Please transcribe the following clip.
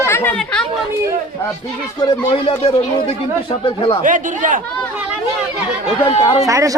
বিশেষ করে মহিলাদের অনুরোধে কিন্তু সাপের খেলা। এখান কারণ।